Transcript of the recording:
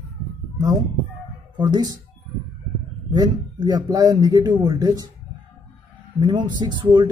Now for this, when we apply a negative voltage, minimum 6 volt.